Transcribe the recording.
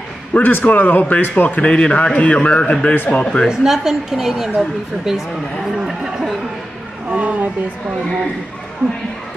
We're just going on the whole baseball, Canadian hockey, American baseball thing. There's nothing Canadian about me for baseball. I know my baseball and hockey.